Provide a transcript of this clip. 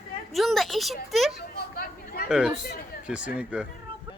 Cunda eşittir. Evet. Kesinlikle.